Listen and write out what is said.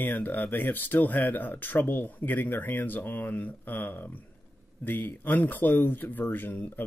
And they have still had trouble getting their hands on the unclothed version of